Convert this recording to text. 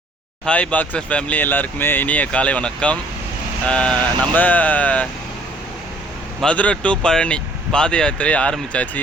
Hi boxer family, எல்லாருக்குமே இனிய காலை வணக்கம். நம்ம மதுரை டு பழனி பாத யாத்திரை ஆரம்பித்தாச்சு.